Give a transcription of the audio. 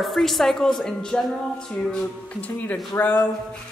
Freecycles in general to continue to grow.